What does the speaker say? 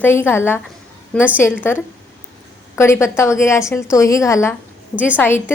तही घाला, नसेल तर कढीपत्ता वगैरे असेल तोही घाला. जे साहित्य.